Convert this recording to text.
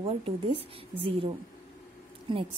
To this 0. Next.